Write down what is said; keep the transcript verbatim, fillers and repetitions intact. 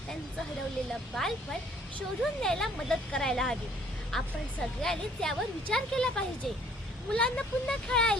त्यांचं हरवलेलं बालपण शोधून द्यायला मदत करायला हवी. आपण सगळ्यांनीच यावर विचार केला पाहिजे. मुलांना पुन्हा खेळायला.